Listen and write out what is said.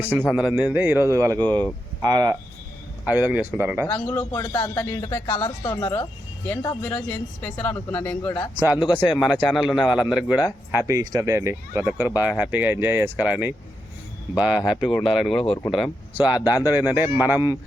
Christians అందరూ ఏంటంటే ఈరోజు వాళ్ళకు ఆ విధంగా చేసుకుంటారంట. రంగులు పొడితే అంతా నిండిపోయి కలర్స్ తో ఉన్నారు. ఏంటబ్బా ఈరోజు ఏం స్పెషల్ అనుకున్నాను నేను కూడా. సో అందుకోసమే మన ఛానల్ ఉన్న వాళ్ళందరికీ కూడా happy Easter day అండి. ప్రతి ఒక్కరు బాగా హ్యాపీగా ఎంజాయ్ చేసుకోవాలని, బాగా హ్యాపీగా ఉండాలని కూడా కోరుకుంటున్నాం. సో దాంతో ఏంటంటే మనం